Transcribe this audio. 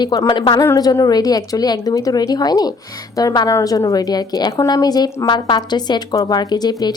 মানে বানানোর জন্য রেডি, অ্যাকচুয়ালি একদমই তো রেডি হয়নি, তো বানানোর জন্য রেডি আর কি। এখন আমি যেই পাত্রে সেট করবো আর কি, যে প্লেট।